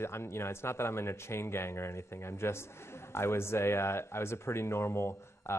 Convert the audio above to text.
You know, it's not that I'm in a chain gang or anything. I was a pretty normal